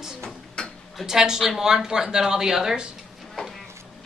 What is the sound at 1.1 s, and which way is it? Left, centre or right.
A woman's voice, centre.